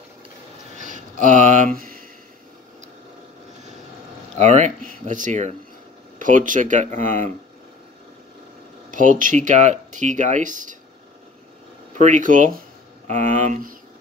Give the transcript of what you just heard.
Alright, let's see here. Poltchageist. Pretty cool.